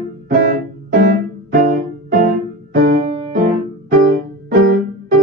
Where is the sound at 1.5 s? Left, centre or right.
Right.